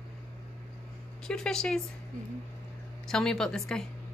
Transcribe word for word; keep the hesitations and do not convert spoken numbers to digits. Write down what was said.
Cute fishies. Mm-hmm. Tell me about this guy.